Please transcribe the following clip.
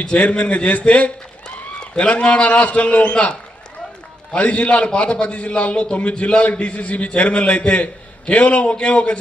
చైర్మన్గా చేస్తే తెలంగాణ రాష్ట్రంలో ఉన్న 10 జిల్లాలు, పాత 10 జిల్లాల్లో 9 జిల్లాలకు డీసీసీబీ చైర్మన్లు అయితే కేవలం ఒకే ఒక